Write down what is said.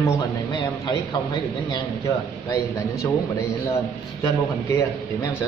Mô hình này mấy em thấy không thấy được nhánh ngang được chưa? Đây là nhánh xuống và đây là nhánh lên. Trên mô hình kia thì mấy em sẽ